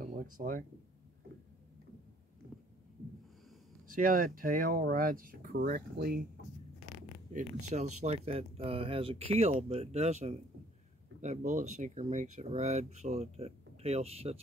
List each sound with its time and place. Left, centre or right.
0.0 s speech: right
3.9 s speech: right
8.0 s speech: right